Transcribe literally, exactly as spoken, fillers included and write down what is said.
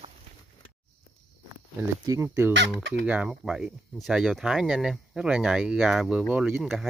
Đây là chiến trường khi gà mắc bẫy, mình xài dầu thái nha anh em, rất là nhạy, gà vừa vô là dính cả hai.